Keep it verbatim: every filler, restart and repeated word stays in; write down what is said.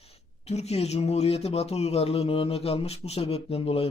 Türkiye Cumhuriyeti Batı uygarlığını örnek almış, bu sebepten dolayı.